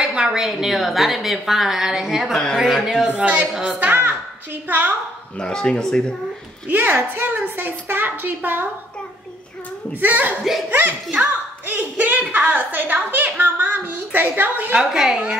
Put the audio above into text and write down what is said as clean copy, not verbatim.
My red nails. I done been fine. I didn't have my red nails on this whole time. Stop, G-Paw. Nah, she ain't gonna see that. Yeah, tell him, say stop, G-Paw. Don't hit her. Say don't hit my mommy. Say don't hit. Okay,